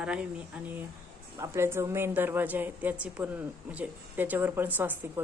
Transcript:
आहे मी. आणि आपला जो मेन दरवाजा आहे त्याची पण म्हणजे त्याच्यावर पण स्वास्तिक.